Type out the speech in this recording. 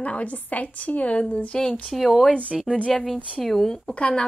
De 7 anos. Gente, hoje, no dia 21, o canal